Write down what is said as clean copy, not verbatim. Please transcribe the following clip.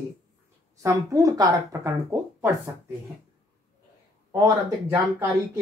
संपूर्ण कारक प्रकरण को पढ़ सकते हैं। और अधिक जानकारी के।